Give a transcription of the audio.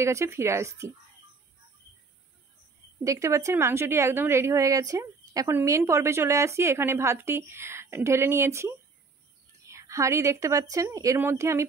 কাছে ফিরে আসছি। দেখতে পাচ্ছেন মাংসটি একদম রেডি হয়ে গেছে। এখন মেন পর্বে চলে আসি। এখানে ভাতটি ঢেলে নিয়েছি। হাঁড়ি দেখতে পাচ্ছেন, এর মধ্যে আমি